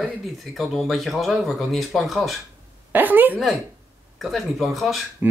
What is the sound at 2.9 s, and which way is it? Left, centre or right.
Speech, right.